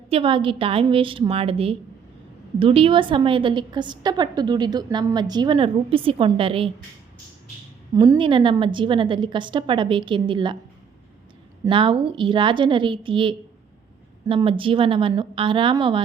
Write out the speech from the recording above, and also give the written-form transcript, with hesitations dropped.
ಸತ್ಯವಾಗಿ time waste ಮಾಡದೆ ದುಡಿಯುವ ಸಮಯದಲ್ಲಿ ಕಷ್ಟಪಟ್ಟು ದುಡಿದು ನಮ್ಮ ಜೀವನ ರೂಪಿಸಿಕೊಂಡರೆ ಮುಂದಿನ ನಮ್ಮ ಜೀವನದಲ್ಲಿ ಕಷ್ಟಪಡಬೇಕೆಂದಿಲ್ಲ. ನಾವು ಈ ರಾಜನ ರೀತಿಯೇ ನಮ್ಮ ಜೀವನವನ್ನು ಆರಾಮವಾಗಿ.